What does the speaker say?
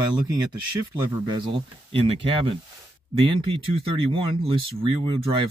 By looking at the shift lever bezel in the cabin. The NP231 lists rear-wheel drive